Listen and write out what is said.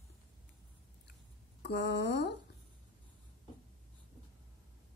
क।